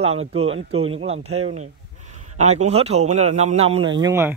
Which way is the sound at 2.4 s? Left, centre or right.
Right.